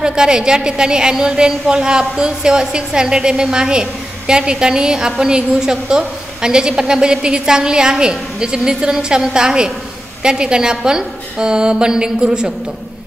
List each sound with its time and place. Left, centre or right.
0.0 s a woman's voice: centre